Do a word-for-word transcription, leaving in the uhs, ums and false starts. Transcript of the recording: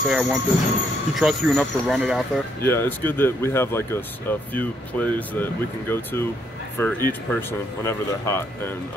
Say, I want this. He trusts you enough to run it out there? Yeah, it's good that we have like a, a few plays that we can go to for each person whenever they're hot. And